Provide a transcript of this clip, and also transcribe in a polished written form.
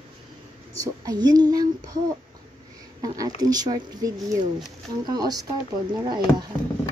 So, ayun lang po ang ating short video. Ang kang Oscar po, nara ayahan.